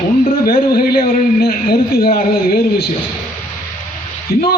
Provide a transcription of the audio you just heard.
ஒன்று வேறு வகையிலே அவர்கள் நெருக்குகிறார்கள், அது வேறு விஷயம். இன்னொரு